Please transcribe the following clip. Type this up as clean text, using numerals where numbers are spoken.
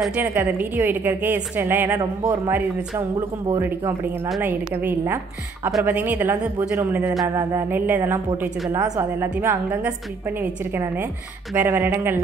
வந்துட்டு எனக்கு அதை வீடியோ எடுக்கிறதுக்கே இஷ்டம் இல்லை. ஏன்னா ரொம்ப ஒரு மாதிரி இருந்துச்சுன்னா உங்களுக்கும் போர் அடிக்கும் அப்படிங்கிறனால நான் எடுக்கவே இல்லை. அப்புறம் பார்த்திங்கன்னா இதெல்லாம் வந்து பூஜை ரூமில் இருந்தது, நான் அந்த நெல் இதெல்லாம் போட்டு வச்சதெல்லாம். ஸோ அது எல்லாத்தையுமே அங்கங்கே ஸ்ப்ளிட் பண்ணி வச்சுருக்கேன் நான் வேறு வேறு இடங்கள்ல.